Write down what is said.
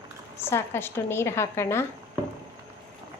ಸಾಕಷ್ಟು ನೀರು ಹಾಕೋಣ.